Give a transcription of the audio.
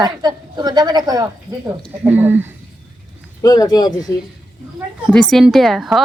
তোমার দামে কয় দিত। দিছিনটা।